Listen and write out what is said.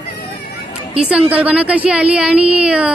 ही संकल्पना कशी आली आणि?